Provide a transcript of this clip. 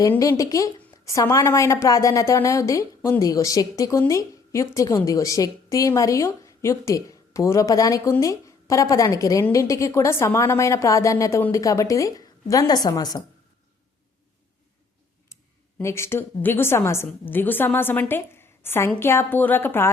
రెండింటికి సమానమైన ప్రాధాన్యత అనేది ఉంది. ఇగో శక్తికి ఉంది, యుక్తికి ఉంది. ఇగో శక్తి మరియు యుక్తి పూర్వపదానికి ఉంది, పరపదానికి, రెండింటికి కూడా సమానమైన ప్రాధాన్యత ఉంది కాబట్టి ఇది ద్వంద్వ సమాసం. నెక్స్ట్ ద్విగు సమాసం. ద్విగు సమాసం అంటే సంఖ్యాపూర్వక.